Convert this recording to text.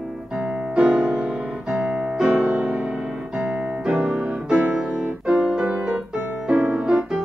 (no speech)